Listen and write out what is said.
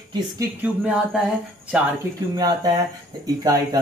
किसके क्यूब में आता है, 4 के क्यूब में आता है, तो इकाई का।